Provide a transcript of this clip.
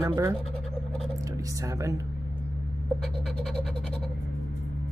Number 37.